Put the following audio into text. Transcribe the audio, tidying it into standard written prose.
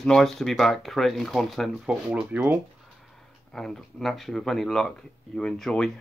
It's nice to be back creating content for all of you all, and naturally with any luck you enjoy.